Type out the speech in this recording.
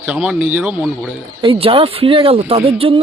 আমার নিজেরও মন ভরে গেছে। এই যারা ফিরে গেল তাদের জন্য।